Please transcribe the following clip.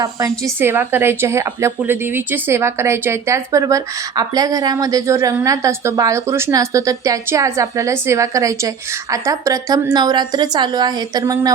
बाप्पांची सेवा करायची आहे, आपल्या कुलदेवीची सेवा करायची आहे. त्याचबरोबर आपल्या घरामध्ये जो रंगनाथ असतो, बाळकृष्ण असतो, तर त्याची आज आपल्याला सेवा करायची आहे. आता प्रथम नवरात्र चालू आहे, तर मग.